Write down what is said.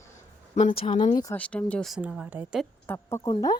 మన ఛానల్ని first time చూస్తున్న వారైతే తప్పకుండా.